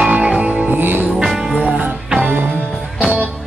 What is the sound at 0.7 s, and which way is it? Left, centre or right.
Music, right.